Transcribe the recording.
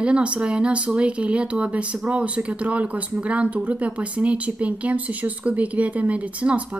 Ignalinos rajone sulaikę į Lietuvą besibrovusių 14 migrantų grupę pasieniečiai penkiems iš jų skubiai kvietė medicinos pagalbą.